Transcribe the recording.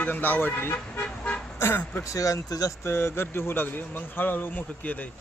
त्यांना आवडली, प्रेक्षकांचं जास्त गर्दी होऊ लागली, मग हळूहळू मोठं केलं आहे.